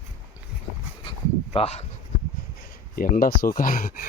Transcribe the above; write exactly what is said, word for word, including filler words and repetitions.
ఎండ సుఖ.